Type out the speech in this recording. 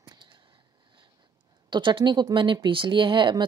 तो चटनी को मैंने पीस लिया है। मैं